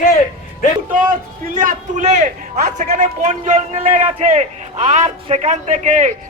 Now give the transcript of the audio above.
দুটো পিলার তুলে আর সেখানে বন জঙ্গলে গেছে, আর সেখান থেকে।